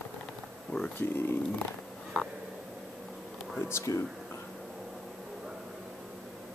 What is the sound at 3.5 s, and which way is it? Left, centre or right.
Speech, left.